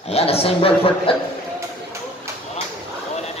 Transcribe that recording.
Ayan, the same ball for Bola.